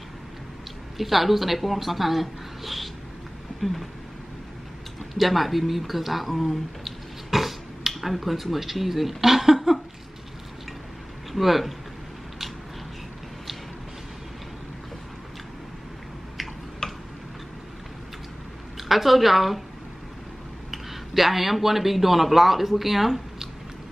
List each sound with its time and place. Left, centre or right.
0.9 s speech: centre
5.1 s speech: centre
11.3 s speech: centre
16.8 s tick-tock: left
18.8 s a woman's voice: centre
20.7 s speech: centre